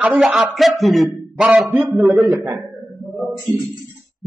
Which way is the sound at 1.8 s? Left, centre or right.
Centre.